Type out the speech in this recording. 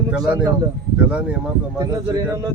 त्याला नियमाप्रमाणे जे काय